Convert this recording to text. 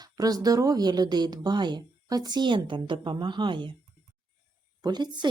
Про здоров'я людей дбає, пацієнтам допомагає.